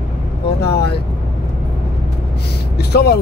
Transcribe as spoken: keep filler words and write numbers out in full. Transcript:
Onaj, i tovar.